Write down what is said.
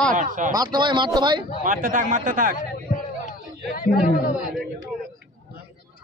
মারতো ভাই, মারতো ভাই, মারতে থাক, মারতে থাক।